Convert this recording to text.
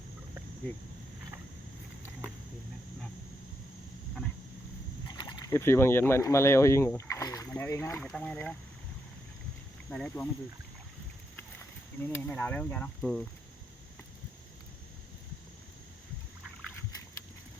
โอเค นะ อันไหน FC บางเหียนมาแล้วเองเหรอ เออมาแล้วเองนะเดี๋ยวตั้งไว้เลยนะ ได้แล้วตัวไม่คือ ทีนี้นี่ไม่หลาวแล้วลุงจ่าเนาะ อืม